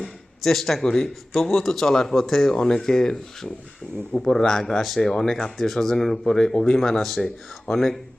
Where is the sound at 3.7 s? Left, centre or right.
Left.